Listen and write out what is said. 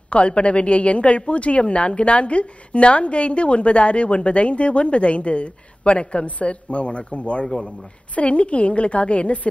கால் பண்ண வேண்டிய எண்கள் 044 4596 9595. வணக்கம் சார். வணக்கம், வாழ்க வளமுடன். சார், இன்னைக்கு எங்களுக்காக என்ன